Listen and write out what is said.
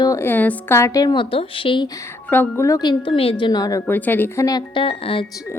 স্কার্টের মতো, সেই ফ্রকগুলো কিন্তু মেয়ের জন্য অর্ডার করেছি। আর এখানে একটা